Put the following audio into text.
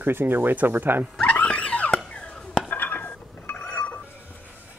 Increasing your weights over time.